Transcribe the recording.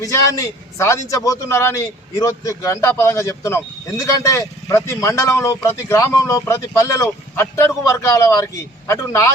విజయాన్ని సాధించబోతున్నారని ఈరోజు ఘంటాపదంగా చెప్తున్నాం. ఎందుకంటే ప్రతి మండలంలో, ప్రతి గ్రామంలో, ప్రతి పల్లెలో అట్టడుగు వర్గాల వారికి అటు నా